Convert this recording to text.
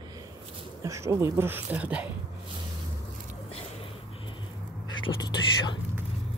А что выброшу тогда? Что тут еще?